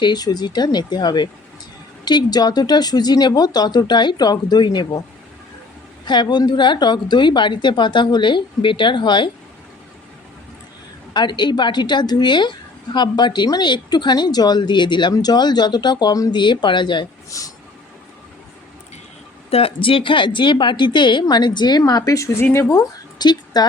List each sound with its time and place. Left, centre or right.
0.0 s speech: left
6.1 s a woman's voice: left
11.1 s a woman's voice: left
15.1 s speech: left
16.3 s a woman's voice: left
17.2 s speech: left
19.8 s a woman's voice: left
22.7 s speech: left